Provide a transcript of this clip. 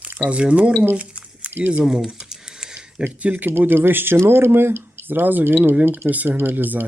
Показує норму і замовк. Як тільки буде вище норми, зразу він увімкне сигналізацію.